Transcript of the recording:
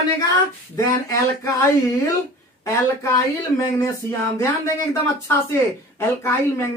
बनेगा, then alkyl magnesium. ध्यान देंगे एकदम अच्छा से, एल्काइल।